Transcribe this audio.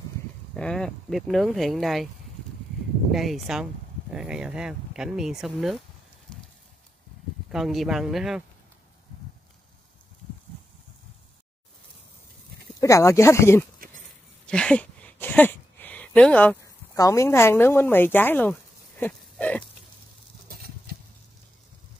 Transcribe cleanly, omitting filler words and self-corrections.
Đó, bếp nướng thiện đây. Đây xong. Đó, cả nhà thấy không? Cảnh miền sông nước. Còn gì bằng nữa không? Trời ơi chết rồi Vinh. Cháy, cháy. Nướng không? Còn miếng than nướng bánh mì cháy luôn.